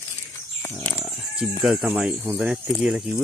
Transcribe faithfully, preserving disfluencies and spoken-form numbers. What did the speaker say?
Chip ගල් තමයි හොඳ නැත්තේ කියලා කිව්වේ.